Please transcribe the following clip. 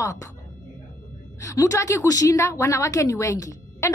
Mtu akikushinda, wanawake ni wengi. And